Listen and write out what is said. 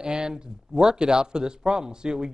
And work it out for this problem. We'll see what we